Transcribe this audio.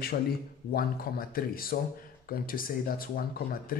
Actually 1,3. So I'm going to say that's 1,3.